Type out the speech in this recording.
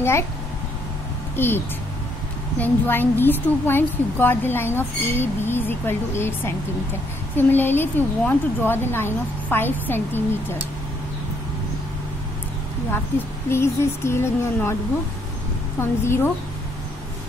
At 8. Then join these 2 points, you got the line of AB is equal to 8 centimeter. Similarly, if you want to draw the line of 5 centimeter, you have to place the scale in your notebook from 0.